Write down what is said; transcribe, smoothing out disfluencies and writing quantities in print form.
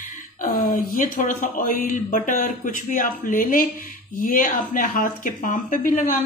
ये थोड़ा सा ऑयल, बटर कुछ भी आप ले लें, ये अपने हाथ के पाम पे भी लगाना।